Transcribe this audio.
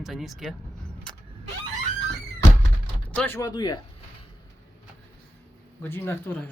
Niskie. Coś ładuje. Godzina która już?